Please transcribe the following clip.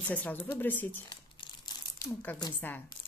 Все сразу выбросить. Ну, как бы не знаю.